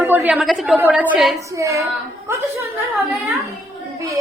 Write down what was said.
করবি, আমার কাছে টোপর আছে। কত সুন্দর হবে না?